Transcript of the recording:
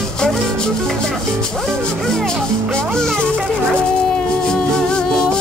オリンピックのご案内いたします。